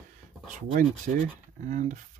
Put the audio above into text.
20 and